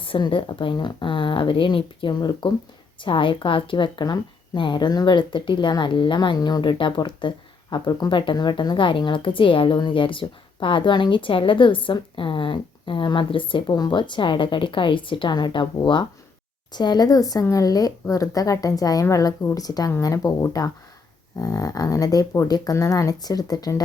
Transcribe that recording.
ഉണ്ട്. അപ്പോൾ അതിന് അവരെ എണീപ്പിക്കുമ്പോഴേക്കും ചായയൊക്കെ ആക്കി വെക്കണം. നേരമൊന്നും വെളുത്തിട്ടില്ല, നല്ല മഞ്ഞുണ്ട് കേട്ടോ പുറത്ത്. അപ്പോഴേക്കും പെട്ടെന്ന് പെട്ടെന്ന് കാര്യങ്ങളൊക്കെ ചെയ്യാമല്ലോ എന്ന് വിചാരിച്ചു. അപ്പോൾ അതാണെങ്കിൽ ചില ദിവസം മദ്രസയിൽ പോകുമ്പോൾ ചായയുടെ കടി കഴിച്ചിട്ടാണ് കേട്ടോ പോവുക. ചില ദിവസങ്ങളിൽ വെറുതെ കട്ടൻ ചായയും വെള്ളമൊക്കെ കുടിച്ചിട്ട് അങ്ങനെ പോകും കേട്ടോ. അങ്ങനെ ദേ പൊടിയൊക്കെ ഒന്ന് നനച്ചെടുത്തിട്ടുണ്ട്.